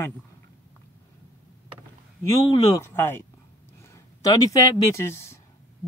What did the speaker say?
You look like 30 fat bitches.